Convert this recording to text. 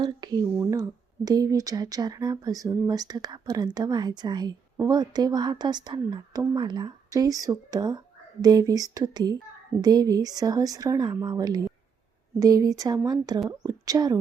घेऊन देवीच्या चरणापासून मस्तकापर्यंत व्हायचं आहे व ते वाहत असताना तुम्हाला श्रीसूक्त, देवी स्तुती, देवी सहस्रनामावली, देवीचा मंत्र उच्चारून.